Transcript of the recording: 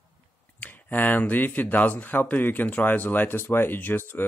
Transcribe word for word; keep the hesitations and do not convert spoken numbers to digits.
And if it doesn't help you, you can try the latest way. You just uh,